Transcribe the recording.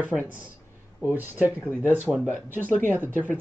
Difference, well, which is technically this one, but just looking at the difference.